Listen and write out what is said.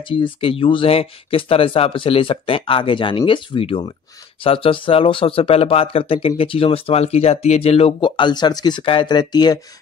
चीज़ इसके यूज़ हैं, किस तरह से आप इसे ले सकते हैं, आगे जानेंगे इस वीडियो में। सबसे पहले बात करते हैं किन किन चीज़ों में इस्तेमाल की जाती है। जिन लोगों को अल्सर्स की शिकायत रहती है,